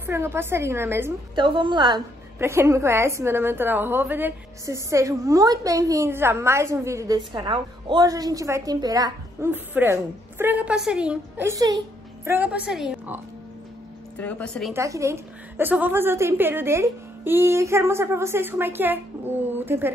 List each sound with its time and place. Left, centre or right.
0.0 s a woman's voice: centre
14.7 s a woman's voice: centre